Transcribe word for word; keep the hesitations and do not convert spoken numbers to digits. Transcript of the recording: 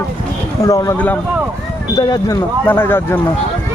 রওনা দিলাম কোথায় যাওয়ার জন্য? মেলায় যাওয়ার জন্য।